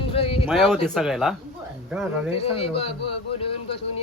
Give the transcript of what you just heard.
मया होते सगळ्याला. दादा लय चांगलं होतं. बोलून बसून.